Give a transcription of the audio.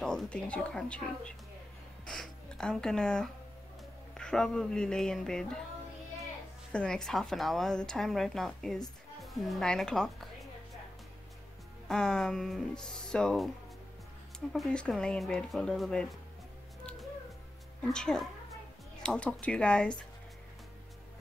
All the things you can't change. I'm gonna probably lay in bed for the next half an hour. The time right now is 9 o'clock. So I'm probably just gonna lay in bed for a little bit and chill. So I'll talk to you guys.